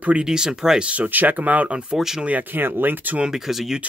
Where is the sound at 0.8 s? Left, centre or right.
Right.